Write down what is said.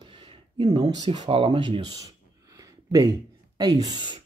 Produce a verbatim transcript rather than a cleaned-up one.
E não se fala mais nisso. Bem, é isso.